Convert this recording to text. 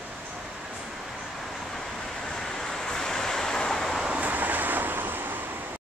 (no speech)